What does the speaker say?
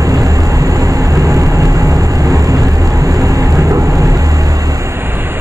(no speech)